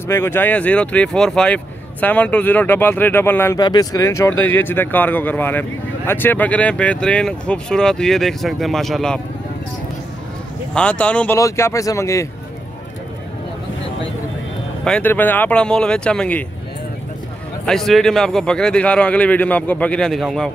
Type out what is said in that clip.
भाई को चाहिए 03457203399 पे अभी स्क्रीनशॉट दें, ये चीज़ें कार्गो करवा रहे हैं। अच्छे बकरे हैं, बेहतरीन खूबसूरत, ये देख सकते हैं माशाल्लाह आप। हाँ तानू बलोच क्या पैसे मंगे? 35 पैसे। अपना मोल वेचा मंगी। इस वीडियो में आपको बकरे दिखा रहा हूँ, अगली वीडियो में आपको बकरियाँ दिखाऊंगा।